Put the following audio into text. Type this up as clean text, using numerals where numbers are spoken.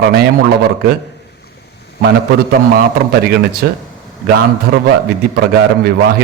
പ്രണയമുള്ളവർക്ക് മനപ്പൊരുത്തം മാത്രം പരിഗണിച്ച് ഗാന്ധർവ വിധിപ്രകാരം.